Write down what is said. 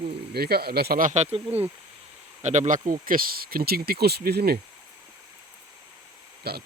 Dia cakap ada salah satu pun ada berlaku kes kencing tikus di sini. Tak.